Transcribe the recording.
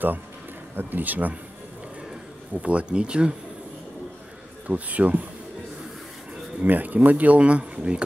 Да, отлично. Уплотнитель. Тут все мягким отделано.